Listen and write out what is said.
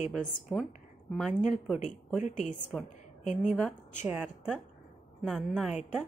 Table spoon, മഞ്ഞൾപ്പൊടി 1 teaspoon എന്നിവ ചേർത്ത് നന്നായിട്ട്.